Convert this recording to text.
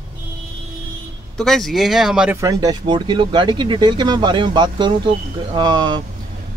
तो गाइस ये है हमारे फ्रंट डैशबोर्ड की लुक। गाड़ी की डिटेल के मैं बारे में बात करूं तो।